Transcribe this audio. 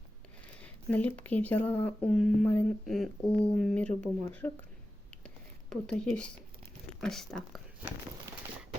Наліпки я взяла у Міри бумажок. Путаюсь ось так.